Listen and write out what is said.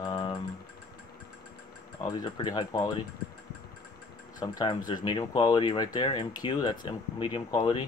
All these are pretty high quality. Sometimes there's medium quality right there, MQ, that's medium quality.